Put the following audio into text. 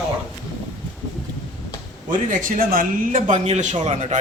ഒരു രക്ഷയില്ല, നല്ല ഭംഗിയുള്ള ഷോളാണ് കേട്ടോ.